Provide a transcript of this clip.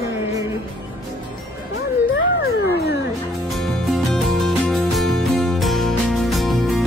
Oh, look.